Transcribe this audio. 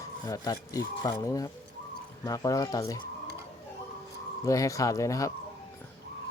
ตัดอีกฝั่งนึงนะครับ mark ไว้แล้วก็ตัดเลย เลื่อยให้ขาดเลยนะครับ